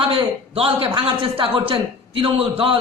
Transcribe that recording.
দলকে ভাঙার চেষ্টা করছেন তৃণমূল দল।